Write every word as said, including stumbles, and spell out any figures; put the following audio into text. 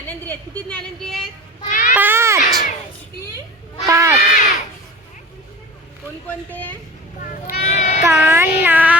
ज्ञानेंद्रिय आहेत. किती ज्ञानेंद्रिय आहेत? पाच. किती? पाच. कोणकोणते? कान, नाक.